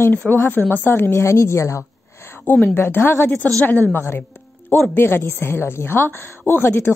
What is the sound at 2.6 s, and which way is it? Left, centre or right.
A woman's voice, left.